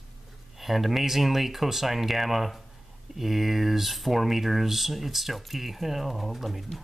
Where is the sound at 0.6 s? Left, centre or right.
Centre.